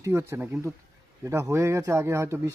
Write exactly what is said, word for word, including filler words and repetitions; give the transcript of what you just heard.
হচ্ছে না, কিন্তু যেটা হয়ে গেছে আগে হয়তো।